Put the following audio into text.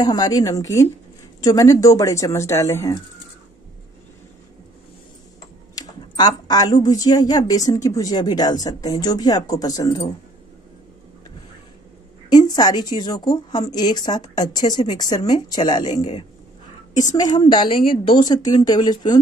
हमारी नमकीन, जो मैंने 2 बड़े चम्मच डाले हैं। आप आलू भुजिया या बेसन की भुजिया भी डाल सकते हैं, जो भी आपको पसंद हो। इन सारी चीजों को हम एक साथ अच्छे से मिक्सर में चला लेंगे। इसमें हम डालेंगे 2 से 3 टेबलस्पून।